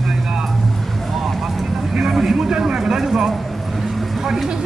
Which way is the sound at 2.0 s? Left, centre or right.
Centre.